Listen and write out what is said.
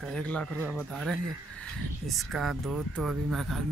1 लाख रुपया बता रहे हैं। इसका दूध तो अभी मेरे ख्याल।